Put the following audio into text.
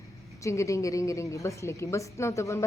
चिंगी रिंगी रिंगी रिंगी बसले की बसत नव्हतं पण.